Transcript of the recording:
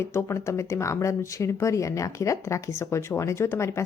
તો પણ તમે તેમાં આમળાનું છીણ ભરી અને આખી રાત રાખી શકો છો. અને જો તમારી પાસે